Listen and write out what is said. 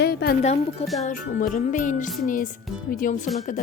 Benden bu kadar. Umarım beğenirsiniz. Videom sonuna kadar.